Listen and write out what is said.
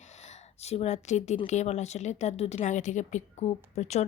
শিবরাত্রির দিনকে বলা চলে, তার দুদিন আগে থেকে পিক্কু প্রচণ্ড।